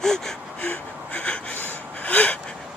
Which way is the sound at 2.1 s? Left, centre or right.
Left.